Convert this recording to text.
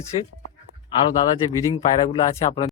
আরও দাদা যে ব্রিডিং পায়রাগুলো আছে আপনার।